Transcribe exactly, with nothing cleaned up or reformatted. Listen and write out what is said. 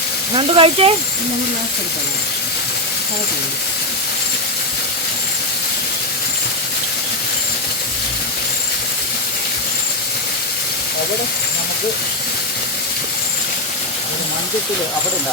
നന്ദു കഴിച്ചേ. അവിടെ നമുക്ക് ഒരു മൺചട്ടിയിൽ അവിടെ.